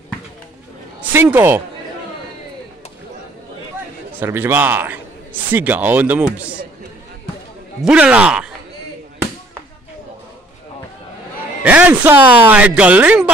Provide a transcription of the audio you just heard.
5. Service by Siga on the moves. Bunala. Inside. Galing.